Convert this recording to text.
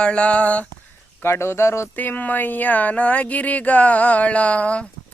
ಕಡುದರು ತಿಮ್ಮಯ್ಯನ ಗಿರಿಗಾಳ.